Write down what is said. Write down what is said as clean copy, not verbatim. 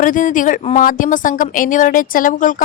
പ്രതിനിധികൾ, മാധ്യമ സംഘം എന്നിവരുടെ ചെലവുകൾക്കാണ്.